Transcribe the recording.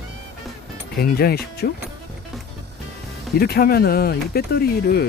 굉장히 쉽죠? 이렇게 하면은 이 배터리를